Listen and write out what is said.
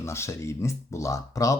Наша рівність була правильною.